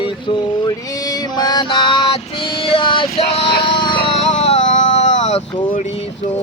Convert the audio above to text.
सोडी मनाची आशा, सोडी.